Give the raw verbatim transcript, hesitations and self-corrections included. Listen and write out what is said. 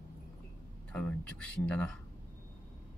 多分直進だな。